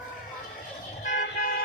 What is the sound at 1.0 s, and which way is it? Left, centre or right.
Toot, left.